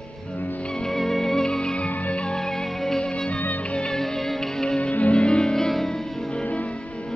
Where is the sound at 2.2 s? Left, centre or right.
Centre.